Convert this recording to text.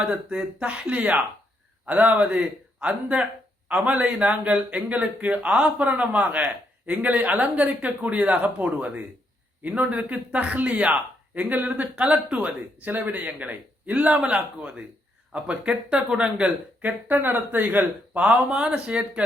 இபாதத்து தஹ்லியா, அதாவது அந்த அமலை நாங்கள் எங்களுக்கு ஆபரணமாக எங்களை அலங்கரிக்கக்கூடியதாக போடுவது. இன்னொன்றிற்கு தஹ்லியா, எங்களிலிருந்து கலட்டுவது, சில விடயங்களை இல்லாமல் ஆக்குவது. அப்ப கெட்ட குணங்கள், கெட்ட நடத்தைகள், பாவமான செயற்கள்.